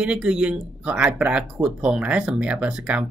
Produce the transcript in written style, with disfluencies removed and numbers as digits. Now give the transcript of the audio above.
នេះគឺយើងក៏អាចប្រើ could ផងដែរសម្រាប់សកម្ម។